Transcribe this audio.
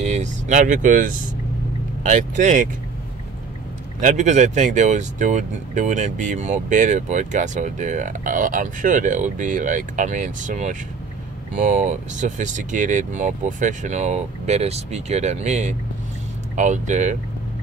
Is not because I think there wouldn't be more better podcasts out there. I'm sure there would be, like, I mean, so much more sophisticated, more professional, better speaker than me out there.